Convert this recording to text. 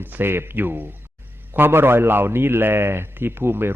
เสพอยู่ ความอร่อยเหล่านี้แลที่ผู้ไม่